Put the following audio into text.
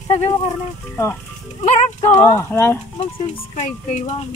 Sabi mo, Karna. Oh. Marap ko. Oh, hala. Mag-subscribe kayo, ma'am.